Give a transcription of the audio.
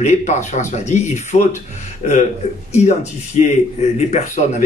Par assurance maladie, il faut identifier les personnes avec